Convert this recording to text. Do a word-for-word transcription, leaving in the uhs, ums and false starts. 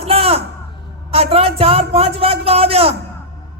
આ ત્રણ ચાર પાંચ વાગવા આવ્યા.